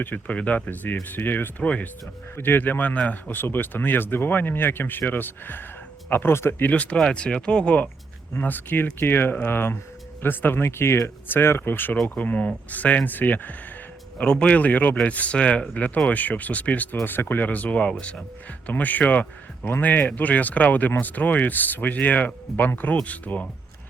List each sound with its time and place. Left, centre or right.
0.0 s speech: left
2.3 s speech: left
6.9 s speech: centre
8.4 s speech: left